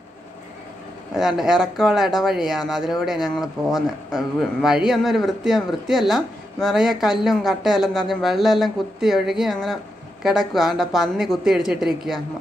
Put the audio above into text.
ഏതാണ്ട് ഇറക്കമുള്ള ഇടവഴിയാണ്, അതിലൂടെ ഞങ്ങൾ പോകുന്നത്. വഴിയൊന്നും ഒരു വൃത്തിയല്ല, നിറയെ കല്ലും കട്ടയെല്ലാം നിറഞ്ഞ് വെള്ളമെല്ലാം കുത്തി ഒഴുകി അങ്ങനെ കിടക്കുക. അതുകൊണ്ട് പന്നി കുത്തി ഇടിച്ചിട്ടിരിക്കുക.